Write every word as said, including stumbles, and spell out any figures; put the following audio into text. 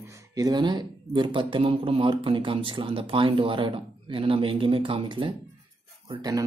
இது வேணால் ஒரு பத்து எம்எம் கூட மார்க் பண்ணி காமிச்சிக்கலாம் அந்த பாயிண்ட் வர இடம். ஏன்னா நம்ம எங்கேயுமே காமிக்கல. ஒரு டென்.